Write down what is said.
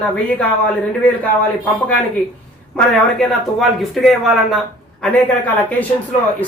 1000 కావాలి, 2000 కావాలి పంపకానికి, మనం ఎవరికైనా తువ్వాలు గిఫ్ట్గా ఇవ్వాలన్నా అనేక రకాల అకేషన్స్లో.